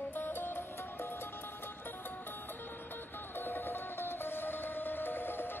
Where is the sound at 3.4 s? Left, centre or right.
Left.